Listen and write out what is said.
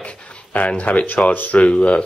and have it charged through